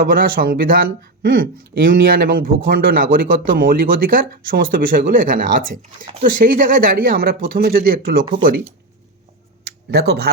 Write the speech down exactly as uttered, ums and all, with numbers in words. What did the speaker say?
সংবিধান, হুম, ইউনিয়ন এবং ভূখণ্ড, নাগরিকত্ব, মৌলিক অধিকার, সমস্ত বিষয়গুলো এখানে আছে। তো সেই জায়গায় দাঁড়িয়ে আমরা প্রথমে যদি একটু লক্ষ্য করি, দেখো।